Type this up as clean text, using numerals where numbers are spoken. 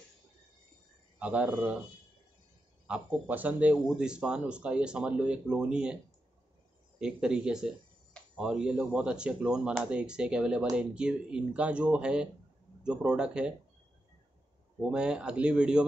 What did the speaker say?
अगर आपको पसंद है ऊद इस्फहान, उसका ये समझ लो ये क्लोन ही है एक तरीके से। और ये लोग बहुत अच्छे क्लोन बनाते हैं, एक से एक अवेलेबल है इनका जो है, जो प्रोडक्ट है वो मैं अगली वीडियो।